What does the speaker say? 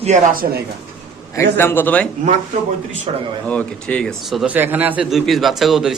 Clear আসে না এটা। একদম কত ভাই? মাত্র 3500 টাকা ভাই। ওকে, ঠিক আছে। তো দর্শক, এখানে আছে দুই পিস বাচ্চা কবুতর।